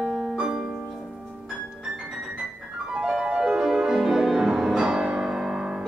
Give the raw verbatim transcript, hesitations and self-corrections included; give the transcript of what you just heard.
(no speech)